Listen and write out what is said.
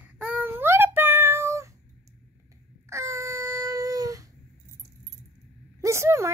What about, this is